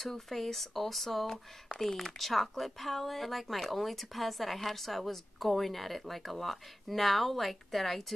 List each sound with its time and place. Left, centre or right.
0.0 s speech: centre